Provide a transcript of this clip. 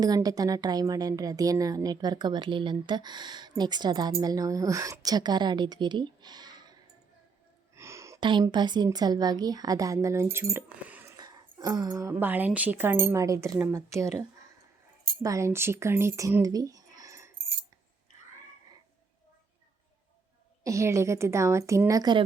ಗಂಟೆ ತನಕ ಟ್ರೈ ಮಾಡ್ಯಾನ ರೀ, ಅದೇನು ನೆಟ್ವರ್ಕ ಬರಲಿಲ್ಲ ಅಂತ. ನೆಕ್ಸ್ಟ್ ಅದಾದ್ಮೇಲೆ ನಾವು ಚಕಾರ ಆಡಿದ್ವಿ ರೀ ಟೈಮ್ ಪಾಸಿನ ಸಲುವಾಗಿ. ಅದಾದ್ಮೇಲೆ ಒಂಚೂರು ಬಾಳೆಹಣ್ಣು ಶ್ರೀಕರ್ಣಿ ಮಾಡಿದ್ರು ನಮ್ಮ ಅತ್ತೆಯವರು. ಬಾಳೆಹಣ್ಣು ಶ್ರೀಕರ್ಣಿ ತಿಂದ್ವಿ. ಹೇಳಿಗತ್ತಿದ್ದ ಅವ ತಿನ್ನಕರ.